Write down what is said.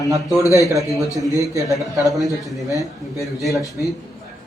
నాకు తోడుగా ఇక్కడికి వచ్చింది, కడప నుంచి వచ్చింది ఈమె. మీ పేరు విజయలక్ష్మి.